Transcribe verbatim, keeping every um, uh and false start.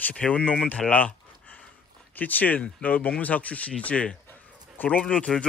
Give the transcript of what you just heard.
역시 배운 놈은 달라. 키친, 너 먹문사학 출신이지? 그럼요, 대장.